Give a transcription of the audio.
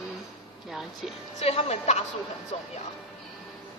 了解。所以他们大树很重要。